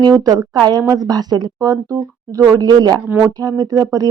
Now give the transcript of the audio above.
तर कायमच भासेल, पण तू जोडलेल्या मोठ्या.